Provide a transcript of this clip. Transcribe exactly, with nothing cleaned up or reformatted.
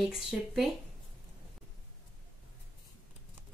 एक स्ट्रिप पे।